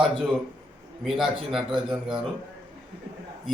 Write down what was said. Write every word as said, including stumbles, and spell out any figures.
రాజు మీనాక్షి నటరాజన్ గారు.